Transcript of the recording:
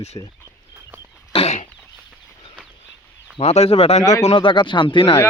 মাত হইছে বেটাইন তো কোনো জায়গাত শান্তি নাই।